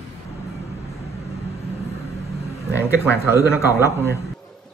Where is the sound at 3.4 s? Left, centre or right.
Centre.